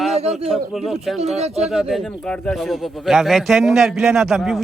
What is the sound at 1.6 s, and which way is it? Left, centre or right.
A man's voice, centre.